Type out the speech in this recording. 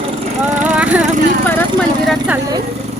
मी परत मंदिरात चालले.